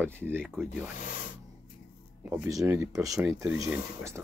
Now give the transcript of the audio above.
Dei coglioni. Ho bisogno di persone intelligenti questa.